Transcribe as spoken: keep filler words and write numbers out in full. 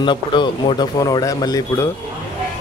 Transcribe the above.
ఉన్నప్పుడు Moto phone వాడా, మళ్ళీ ఇప్పుడు.